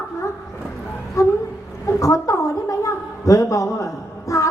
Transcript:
นะฉันขอต่อได้ไหมอะ เธอจะต่อเท่าไหร่ สา